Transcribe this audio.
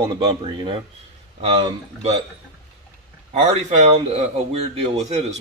On the bumper, you know. But I already found a weird deal with it as